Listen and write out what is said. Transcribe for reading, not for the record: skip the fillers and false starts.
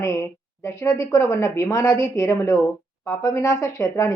దక్షిణ దిక్కున ఉన్న భీమానదీ తీరములో పాపవినాశ క్షేత్రాన్ని.